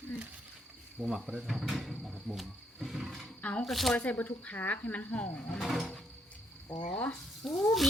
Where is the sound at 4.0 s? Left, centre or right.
Left.